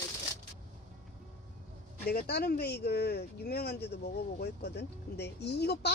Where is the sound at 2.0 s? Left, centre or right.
Left.